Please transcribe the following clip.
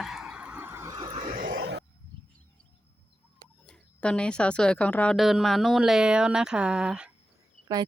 ตอนนี้สาวสวยของเราเดินมานู่นแล้วนะคะ ใกล้